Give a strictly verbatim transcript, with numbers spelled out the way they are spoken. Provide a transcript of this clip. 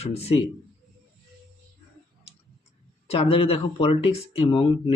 C. চার দাগে দেখো, পলিটিক্স এমং।